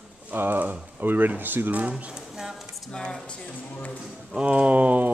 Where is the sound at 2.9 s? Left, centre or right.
Centre.